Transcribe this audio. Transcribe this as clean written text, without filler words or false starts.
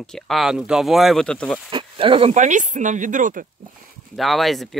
А, ну давай вот этого. А как он поместится нам в ведро-то? Давай запивай.